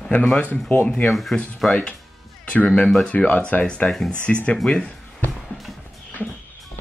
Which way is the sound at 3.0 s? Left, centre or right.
Left.